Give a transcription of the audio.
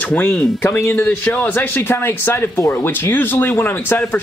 Tween. Coming into this show, I was actually kind of excited for it, which usually when I'm excited for